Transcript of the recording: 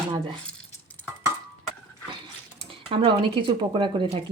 না যায়। আমরা অনেক কিছু পকোড়া করে থাকি।